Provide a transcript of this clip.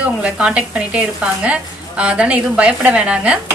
உங்களை காண்டாக்ட் பண்ணிட்டே இருப்பாங்க. அதனால எதுவும் பயப்பட வேணாங்க.